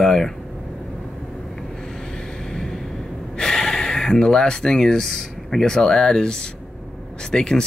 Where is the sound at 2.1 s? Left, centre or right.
Centre.